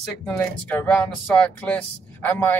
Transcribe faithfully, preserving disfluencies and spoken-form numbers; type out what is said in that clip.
Signalling to go round the cyclist? Am I